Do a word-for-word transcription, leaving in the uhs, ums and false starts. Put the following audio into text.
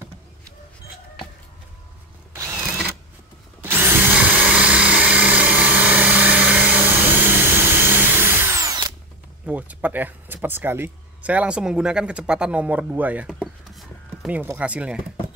Wow, cepat ya, cepat sekali. Saya langsung menggunakan kecepatan nomor dua ya. Ini untuk hasilnya.